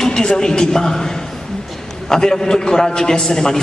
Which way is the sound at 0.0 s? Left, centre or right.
Centre.